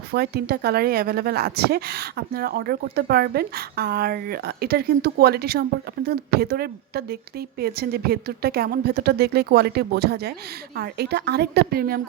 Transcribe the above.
White তিনটা কালারই available আছে, আপনারা অর্ডার করতে পারবেন। আর এটার কিন্তু কোয়ালিটি সম্পর্কে আপনি কিন্তু ভেতরেরটা দেখতেই পেয়েছেন যে ভেতরটা কেমন, ভেতরটা দেখলেই কোয়ালিটি বোঝা যায়। আর এটা আরেকটা প্রিমিয়াম।